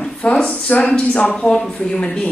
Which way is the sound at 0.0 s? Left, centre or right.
Centre.